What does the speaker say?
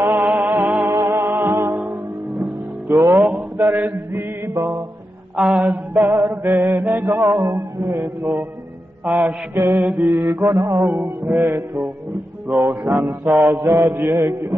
دختر زیبا از برق نگاه تو، اشک بیگناه تو روشن سازد یک.